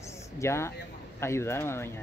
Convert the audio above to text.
Ya ayudaron a doña